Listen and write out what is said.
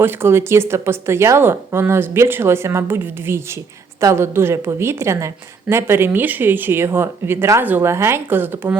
Ось коли тісто постояло, воно збільшилося, мабуть, вдвічі, стало дуже повітряне, не перемішуючи його, відразу легенько за допомогою